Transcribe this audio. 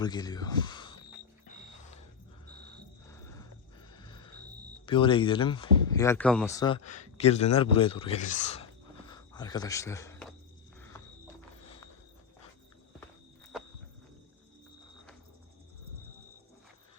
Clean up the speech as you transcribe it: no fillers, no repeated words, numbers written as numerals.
Geliyor. Bir oraya gidelim. Yer kalmazsa geri döner buraya doğru geliriz. Arkadaşlar.